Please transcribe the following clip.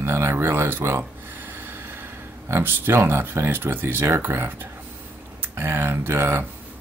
And then I realized, well, I'm still not finished with these aircraft. And